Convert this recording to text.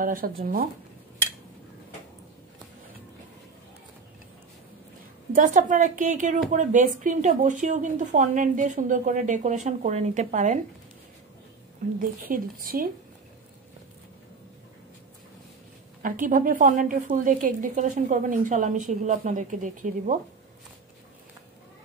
আসার জন্য। জাস্ট আপনারা কেকের উপরে বেস ক্রিমটা বসিয়েও কিন্তু ফন্ডেন্ট দিয়ে সুন্দর করে ডেকোরেশন করে নিতে পারেন। দেখিয়ে দিচ্ছি আর কিভাবে ফন্ডেন্টের ফুল দিয়ে কেক ডেকোরেশন করবেন ইনশাল্লাহ আমি সেগুলো আপনাদেরকে দেখিয়ে দিব।